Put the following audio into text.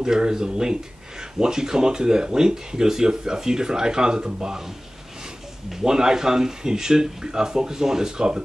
There is a link. Once you come onto that link, you're going to see a few different icons at the bottom. One icon you should focus on is called the